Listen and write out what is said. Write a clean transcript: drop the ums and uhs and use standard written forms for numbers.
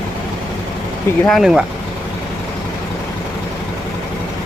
พลิกอีกทางหนึ่งวะ